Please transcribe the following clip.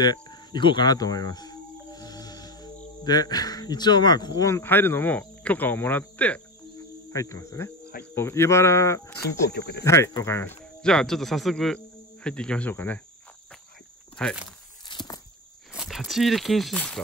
行こうかなと思います。で、一応まあ、ここ入るのも許可をもらって入ってますよね。はい。湯原振興局です。はい、わかりました。じゃあ、ちょっと早速入っていきましょうかね。はい。立ち入り禁止ですか？